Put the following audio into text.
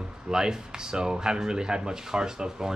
life, so haven't really had much car stuff going.